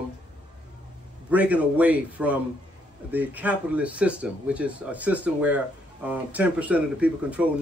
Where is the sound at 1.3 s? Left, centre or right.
Centre.